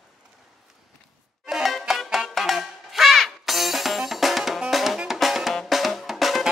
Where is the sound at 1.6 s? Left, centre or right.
Centre.